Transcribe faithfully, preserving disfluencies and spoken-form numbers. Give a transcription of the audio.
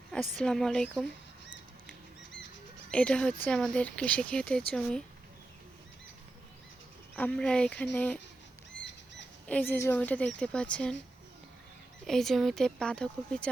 আসসালামু আলাইকুম। এটা হচ্ছে আমাদের কৃষিক্ষেতের জমি। আমরা এখানে এই যে জমিটা দেখতে পাচ্ছেন, এই জমিতে বাঁধাকপি।